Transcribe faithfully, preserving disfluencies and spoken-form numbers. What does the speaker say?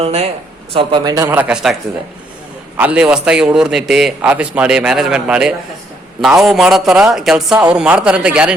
ಸ್ವಲ್ಪ ಮೇಂಟೈನ್ ಮಾಡಕ್ ಕಷ್ಟ ಆಗ್ತಿದೆ. ಅಲ್ಲಿ ಹೊಸದಾಗಿ ಹುಡುಗರ್ನಿಟ್ಟು ಆಫೀಸ್ ಮಾಡಿ, ಮ್ಯಾನೇಜ್ಮೆಂಟ್ ಮಾಡಿ, ನಾವು ಮಾಡೋ ಥರ ಕೆಲಸ ಅವ್ರು ಮಾಡ್ತಾರೆ ಅಂತ ಗ್ಯಾರಂಟಿ.